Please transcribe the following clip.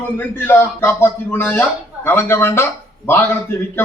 நின்ட்டீலா காப்பாத்திடுவனாயா, கலங்க வேண்டாம். வாகனத்தை விற்க.